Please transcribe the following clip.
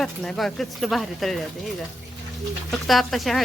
नाही बघा, कसलं भारी तळले होते हे का. फक्त आताशा.